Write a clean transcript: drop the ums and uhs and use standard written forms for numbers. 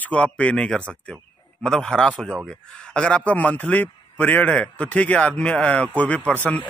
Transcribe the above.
को आप पे नहीं कर सकते हो, मतलब हरास हो जाओगे। अगर आपका मंथली पीरियड है तो ठीक है, आदमी कोई भी पर्सन।